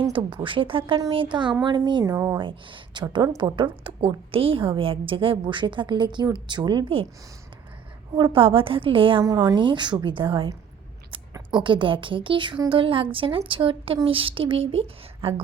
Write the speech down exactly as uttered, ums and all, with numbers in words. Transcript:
কিন্তু বসে থাকার মেয়ে তো আমার মেয়ে নয়, ছটর পটর তো করতেই হবে। এক জায়গায় বসে থাকলে কি ওর চলবে? ওর বাবা থাকলে আমার অনেক সুবিধা হয়। ওকে দেখে কি সুন্দর লাগছে না, ছোট্ট মিষ্টি বেবি। আর।